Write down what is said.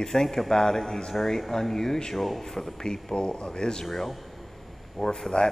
You think about it, he's very unusual for the people of Israel, or for that